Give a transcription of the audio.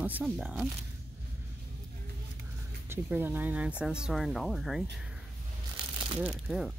That's not bad. Cheaper than 99 cent store and Dollar Tree. Yeah, cute.